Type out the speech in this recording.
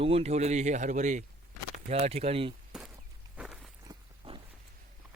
उगवून ठेवलेले हे हरभरे ह्या ठिकाणी.